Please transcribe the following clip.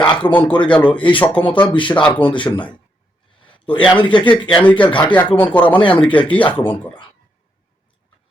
আক্রমণ করে গেল, এই সক্ষমতা বিশ্বের আর কোনো দেশের নাই। তো আমেরিকার ঘাঁটি আক্রমণ করা মানে আমেরিকাকেই আক্রমণ করা।